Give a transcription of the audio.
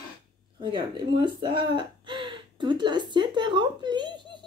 Regardez-moi ça. Toute l'assiette est remplie.